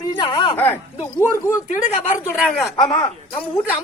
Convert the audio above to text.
அப்படின்னா இந்த ஊருக்கு ஊர் திருடு காப்பாருன்னு சொல்றாங்க. ஆமா. நம்ம வீட்டுல.